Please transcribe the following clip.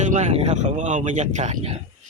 อะมากนะครับ เขาเอาบรรยากาศนะครับ